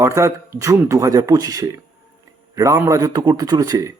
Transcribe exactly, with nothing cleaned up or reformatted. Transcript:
অর্থাৎ জুন দু হাজার পঁচিশে রাম রাজত্ব করতে চলেছে।